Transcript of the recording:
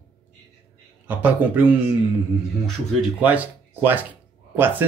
Rapaz, comprei um chuveiro de quase 400.